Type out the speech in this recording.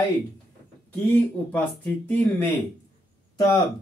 की उपस्थिति में तब।